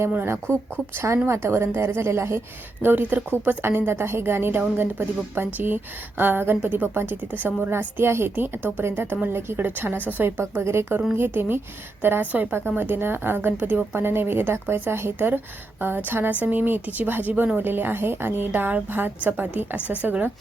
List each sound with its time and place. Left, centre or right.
0.5 s a woman's voice: right
2.8 s a woman's voice: right
11.1 s a woman's voice: right